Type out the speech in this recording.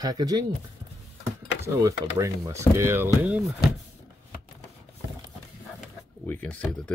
Packaging. So if I bring my scale in, we can see that